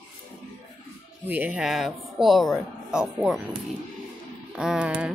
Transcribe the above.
We have horror, a horror movie.